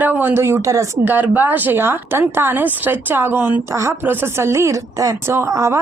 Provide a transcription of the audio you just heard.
ಒಂದು ಯೂಟರಸ್, ಗರ್ಭಾಶಯ ತಂತಾನೆ ಸ್ಟ್ರೆಚ್ ಆಗುವಂತಹ ಪ್ರೊಸೆಸ್ ಅಲ್ಲಿ ಇರುತ್ತೆ. ಸೊ.